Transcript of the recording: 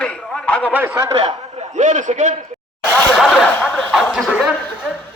அங்க போய் சென்ற 7 second, 5 second.